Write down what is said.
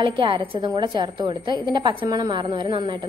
തക്കാളിക്ക് അരച്ചതും കൂടെ ചേർത്ത് കൊടുത്ത് ഇതിന്റെ പച്ചമണം മാറുന്നവരെ നന്നായിട്ട്.